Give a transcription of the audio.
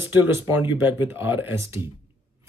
Still respond you back with RST.